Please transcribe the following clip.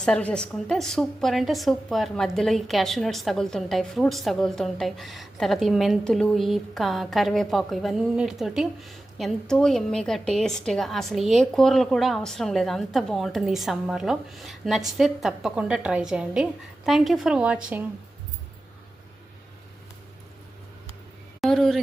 Serve చేసుకుంటే super అంటే super. మధ్యలో ఈ క్యాషూ నట్స్ తగులుతుంటాయి, ఫ్రూట్స్ తగులుతుంటాయి, తర్వాత ఈ మెంతులు, ఈ కరివేపాకు, ఇవన్నిటితోటి ఎంతో ఎమ్మీగా టేస్టీగా, అసలు ఏ కూరలు కూడా అవసరం లేదు, అంత బాగుంటుంది ఈ సమ్మర్లో. నచ్చితే తప్పకుండా ట్రై చేయండి. Thank you for watching. నోరూరి.